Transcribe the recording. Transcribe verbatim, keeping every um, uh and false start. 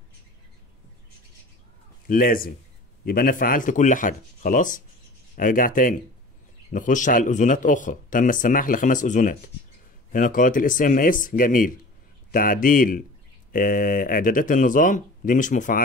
لازم. يبقى أنا فعلت كل حاجة خلاص. ارجع تاني نخش على الاذونات أخرى، تم السماح لخمس اذونات. هنا قراءة ال SMS، جميل. تعديل آه، اعدادات النظام دي مش مفعله.